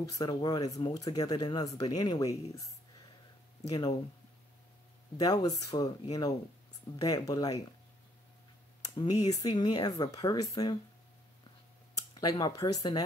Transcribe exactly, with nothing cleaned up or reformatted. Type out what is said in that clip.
Of the world is more together than us. But anyways, you know, that was for, you know, that. But like me, you see me as a person, like my personality.